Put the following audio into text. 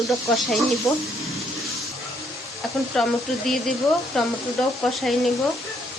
কষাই নিব। এখন টমেটো দিয়ে দেব, টমেটোটাও কষাই নেব।